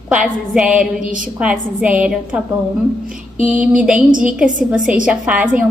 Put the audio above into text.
Quase zero, lixo quase zero, tá bom? E me deem dicas se vocês já fazem.